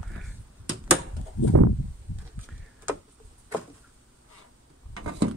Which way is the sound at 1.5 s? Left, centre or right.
Right.